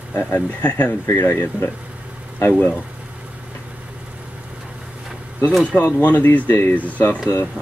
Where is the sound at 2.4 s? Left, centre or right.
Left.